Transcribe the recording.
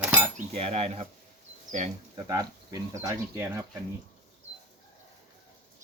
สตาร์ทกุญแจได้นะครับ แปลงสตาร์ทเป็นสตาร์ทกุญแจนะครับคันนี้